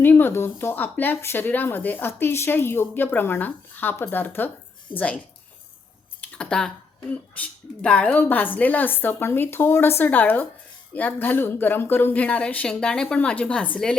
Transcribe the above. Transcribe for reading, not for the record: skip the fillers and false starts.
दोन्हीमधून तो आपल्या शरीरामध्ये अतिशय योग्य प्रमाणात हा पदार्थ जाईल. आता डाळं भाजलेलं असतं, पण मी थोडंसं डाळं यात घालून गरम करून घेणार आहे. शेंगदाणे पण माझे भाजलेले.